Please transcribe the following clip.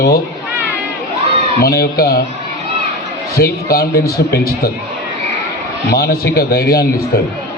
మన యొక్క సెల్ఫ్ కాన్ఫిడెన్స్ని పెంచుతుంది, మానసిక ధైర్యాన్ని ఇస్తుంది.